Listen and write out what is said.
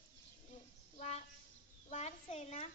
वारसेना.